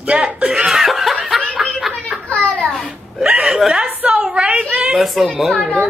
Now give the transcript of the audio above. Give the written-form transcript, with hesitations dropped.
That's so Raven. That's so Mo.